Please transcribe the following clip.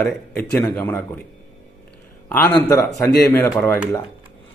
ಹೆಚ್ಚಿನ ಗಮನ ಕೊಡಿ. ಆನಂತರ ಸಂಜೆಯ ಮೇಲೆ ಪರವಾಗಿಲ್ಲ.